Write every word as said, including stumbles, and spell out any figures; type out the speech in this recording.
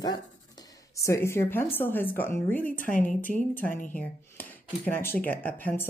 That. So if your pencil has gotten really tiny, teeny tiny here, you can actually get a pencil.